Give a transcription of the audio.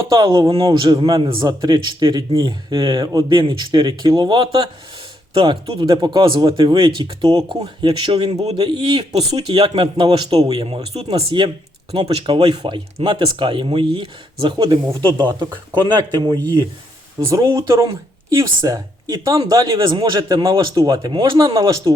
Намотало воно вже в мене за 3-4 дні 1,4 кВт. Так, тут буде показувати витік току, якщо він буде. І, по суті, як ми налаштовуємо. Ось тут у нас є кнопочка Wi-Fi. Натискаємо її, заходимо в додаток, конектимо її з роутером і все. І там далі ви зможете налаштувати. Можна налаштувати.